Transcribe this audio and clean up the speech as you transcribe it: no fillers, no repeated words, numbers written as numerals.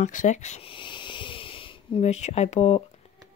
Mark 6, which I bought.